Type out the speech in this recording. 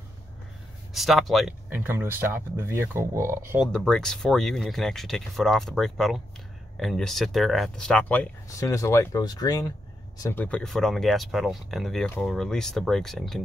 stoplight and come to a stop, the vehicle will hold the brakes for you, and you can actually take your foot off the brake pedal and just sit there at the stoplight. As soon as the light goes green, simply put your foot on the gas pedal and the vehicle will release the brakes and